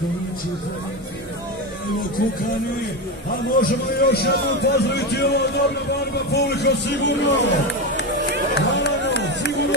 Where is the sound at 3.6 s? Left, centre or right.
Left.